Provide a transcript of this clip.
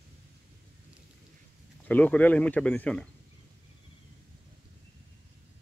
Saludos cordiales y muchas bendiciones.